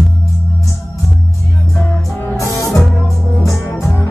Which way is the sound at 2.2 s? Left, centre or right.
Right.